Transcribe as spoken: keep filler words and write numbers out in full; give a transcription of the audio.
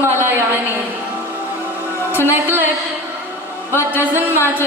ما لا يعني. To neglect what doesn't matter.